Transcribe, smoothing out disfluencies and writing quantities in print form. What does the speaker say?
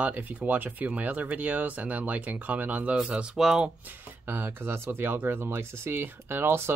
If you can watch a few of my other videos and then like and comment on those as well, because that's what the algorithm likes to see. And also